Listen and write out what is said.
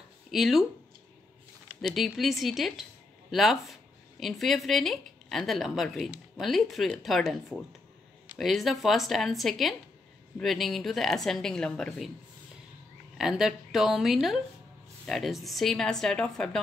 Ilu, the deeply seated, left inferior phrenic and the lumbar vein, only third and fourth. Where is the first and second draining into the ascending lumbar vein. And the terminal, that is the same as that of abdominal.